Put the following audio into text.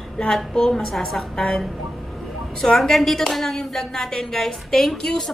Lahat po masasaktan. So, hanggang dito na lang yung vlog natin, guys. Thank you sa